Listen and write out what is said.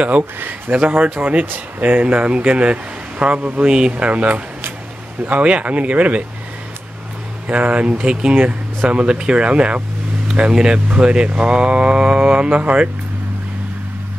Go. There's a heart on it, and I'm gonna probably, I don't know. Oh yeah, I'm gonna get rid of it. I'm taking some of the Purell now. I'm gonna put it all on the heart.